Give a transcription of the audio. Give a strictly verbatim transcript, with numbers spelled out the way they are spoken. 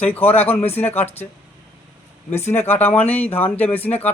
সেই খড় এখন মেশিনে কাটছে। মেশিনে কাটা মানেই ধান যে মেশিনে কাটা।